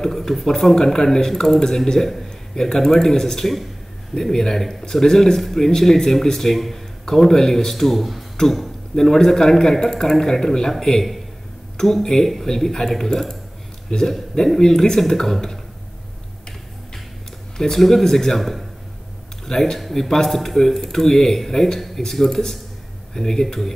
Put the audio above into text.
To perform concatenation, count is integer, we are converting as a string, then we are adding. So result is initially it's empty string, count value is 2, 2. Then what is the current character? Current character will have A. 2A will be added to the result. Then we will reset the counter. Let's look at this example, right? We pass the 2A, right? Execute this and we get 2A.